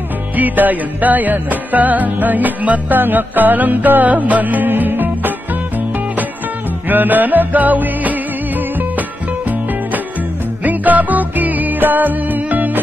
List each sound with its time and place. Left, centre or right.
0.4 s music: right
6.9 s music: right
10.6 s music: right